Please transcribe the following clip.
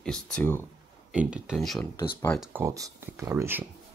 Is still in detention despite court declaration.